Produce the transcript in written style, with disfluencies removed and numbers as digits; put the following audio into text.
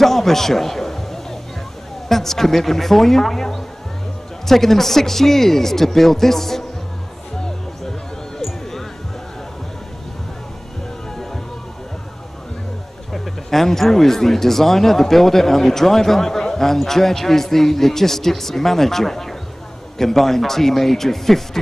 Derbyshire. That's commitment for you. Taken them 6 years to build this. Andrew is the designer, the builder and the driver, and Jed is the logistics manager. Combined team age of 50.